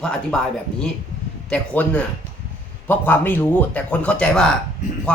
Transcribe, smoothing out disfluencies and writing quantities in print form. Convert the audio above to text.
พระอธิบายแบบนี้ แต่คนน่ะ เพราะความไม่รู้แต่คนเข้าใจว่า